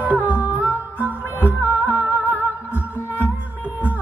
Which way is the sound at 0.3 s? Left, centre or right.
Right.